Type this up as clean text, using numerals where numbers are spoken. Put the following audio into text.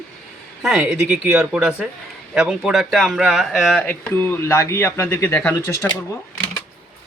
হ্যাঁ, এদিকে QR code আছে এবং প্রোডাক্টটা আমরা একটু লাগিয়ে আপনাদেরকে দেখানোর চেষ্টা করব।